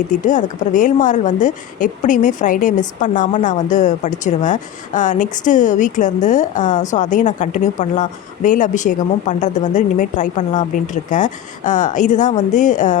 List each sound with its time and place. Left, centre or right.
0.1 s a woman's voice: left